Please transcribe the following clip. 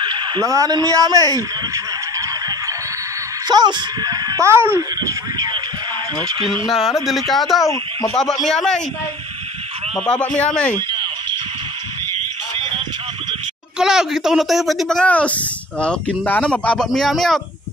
Langanin Miami. Sauce! Foul! Okay na, delikado. Mababa Miami. Mababa Miami. Kulaw, kita na tayo pwede bangaos. Okay na, mababa Miami out.